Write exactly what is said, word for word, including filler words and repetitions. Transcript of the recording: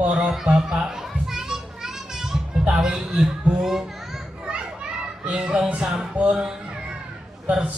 Para bapak utawi ibu ingkang sampun.